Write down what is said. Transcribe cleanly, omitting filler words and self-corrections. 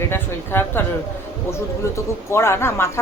এটা শরীর খারাপ তো, আর ওষুধগুলো তো খুব কড়া না, মাথা।